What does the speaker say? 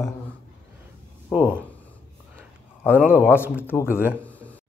ஓ, அதனால வாசம் இப்படி தூக்குது.